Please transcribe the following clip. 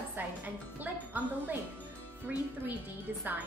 Website and click on the link Free 3D Design.